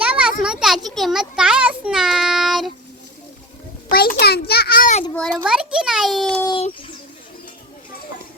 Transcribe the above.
तेव्हाच मग त्याची किंमत काय असणार? पैशांचा आवाज, बरोबर की नाही?